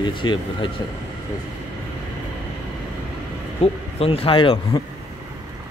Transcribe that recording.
也切不太清，哦，分开了。